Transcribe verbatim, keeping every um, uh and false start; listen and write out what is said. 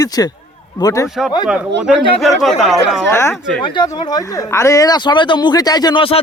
দিচ্ছে ভোটে? সব ওদের মুখের কথা, ওরা আওয়াজ দিচ্ছে। আরে এরা সবাই তো মুখে চাইছে নশা।